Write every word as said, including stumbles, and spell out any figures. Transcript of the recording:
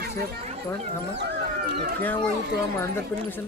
છે પણ આમાં ક્યાં હોય એ તો આમાં અંદર પરમિશન.